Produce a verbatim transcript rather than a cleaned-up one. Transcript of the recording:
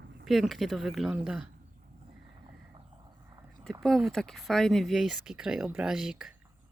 Pięknie to wygląda. Typowo taki fajny wiejski krajobrazik.